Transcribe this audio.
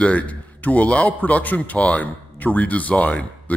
Date to allow production time to redesign the